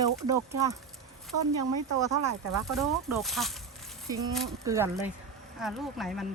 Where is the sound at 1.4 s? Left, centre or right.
Right.